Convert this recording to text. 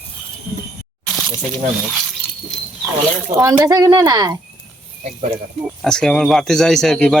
বেচা কিনা নাই। অন বেচা কিনা নাই। একবারে। আজকে আমার বাড়তে যাইছে আর কি।